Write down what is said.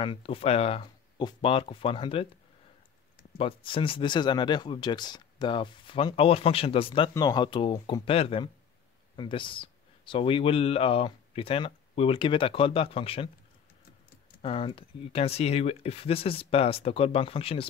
And of mark of 100. But since this is an array of objects, our function does not know how to compare them in this. So we will give it a callback function. And you can see here, if this is passed, the callback function is